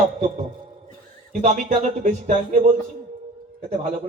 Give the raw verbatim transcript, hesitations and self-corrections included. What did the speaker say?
বক্তব্য, কিন্তু আমি কেন একটু বেশি টাইম নিয়ে বলছি, এতে ভালো করে।